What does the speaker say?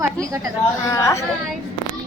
वाटली का?